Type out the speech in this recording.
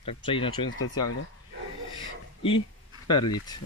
Tak przeinaczyłem specjalnie. I perlit.